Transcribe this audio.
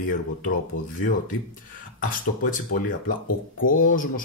Περίεργο τρόπο, διότι, ας το πω έτσι πολύ απλά, ο κόσμος.